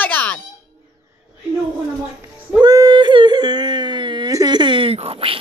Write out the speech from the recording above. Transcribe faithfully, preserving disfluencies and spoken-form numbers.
My God. I know when I'm like. Wee!